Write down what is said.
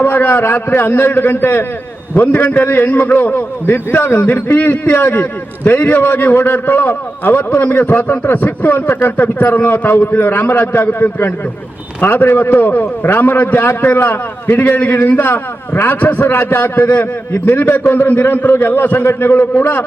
ಯಾವಾಗ ರಾತ್ರಿ 12 ಗಂಟೆ 1 ಗಂಟೆಯಲ್ಲಿ ಹೆಣ್ಮಕ್ಳು ನಿರ್ಭೀತಿಯಾಗಿ ಧೈರ್ಯವಾಗಿ ಓಡಾಡ್ತಾಳೋ ಅವತ್ತು ನಮಗೆ ಸ್ವಾತಂತ್ರ್ಯ ಸಿಕ್ತು ಅಂತಕ್ಕಂಥ ವಿಚಾರವನ್ನು ತಾವು ರಾಮರಾಜ್ಯ ಆಗುತ್ತೆ ಅಂತ ಕಂಡಿದ್ದು. ಆದ್ರೆ ಇವತ್ತು ರಾಮರಾಜ್ಯ ಆಗ್ತಾ ಇಲ್ಲ, ಕಿಡಿಗೇಡಿಗಳಿಂದ ರಾಕ್ಷಸ ರಾಜ್ಯ ಆಗ್ತಿದೆ. ಇದು ನಿಲ್ಬೇಕು ಅಂದ್ರೆ ನಿರಂತರವಾಗಿ ಎಲ್ಲ ಸಂಘಟನೆಗಳು ಕೂಡ.